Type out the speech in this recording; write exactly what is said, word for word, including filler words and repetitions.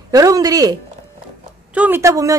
여러분들이 좀 이따 보면.